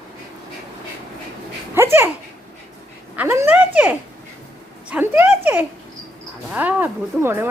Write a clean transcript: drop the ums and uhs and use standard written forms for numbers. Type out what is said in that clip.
হয়েছে? আনন্দ হয়েছে? শান্তি হয়েছে? বাবা, ভূতু মনে।